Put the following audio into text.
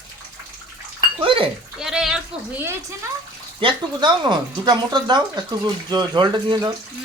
কই রে? আরে অল্প হয়েছে না। একটুকু দাও না, দুটা মটর দাও, একটু ঝোলটা দিয়ে দাও।